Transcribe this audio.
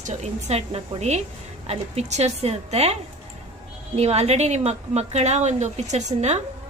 ಇನ್ಸರ್ಟ್ನ ಕೊಡಿ. ಅಲ್ಲಿ ಪಿಕ್ಚರ್ಸ್ ಇರುತ್ತೆ. ನೀವು ಆಲ್ರೆಡಿ ನಿಮ್ಮ ಮಕ್ಕಳ ಒಂದು ಪಿಕ್ಚರ್ಸನ್ನ.